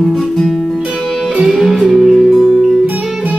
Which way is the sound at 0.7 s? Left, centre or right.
Centre.